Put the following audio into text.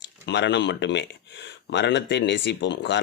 மரணம் மட்டுமே. மரணத்தை நேசிப்போம்.